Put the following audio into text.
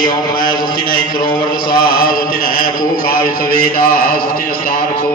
ओम स्वस्ति न इंद्रो वृद्धस्वाहा स्वस्ति नः पूषा विश्ववेदाः स्वस्ति नस्तार्क्ष्यो।